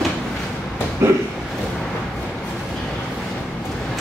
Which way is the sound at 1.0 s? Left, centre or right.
Right.